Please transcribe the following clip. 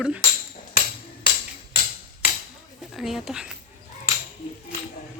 आणि आता.